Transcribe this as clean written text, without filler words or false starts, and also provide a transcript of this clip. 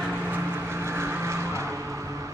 (no speech)